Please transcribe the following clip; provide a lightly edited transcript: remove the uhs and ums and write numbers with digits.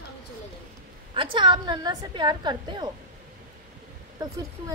अच्छा, आप नन्ना से प्यार करते हो? तो फिर क्यों?